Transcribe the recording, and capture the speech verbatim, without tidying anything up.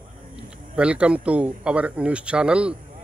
Welcome to our news channel.